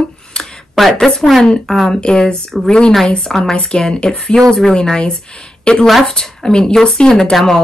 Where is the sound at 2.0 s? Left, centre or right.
Left.